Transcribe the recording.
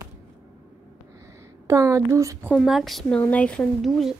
Pas un 12 Pro Max, mais un iPhone 12.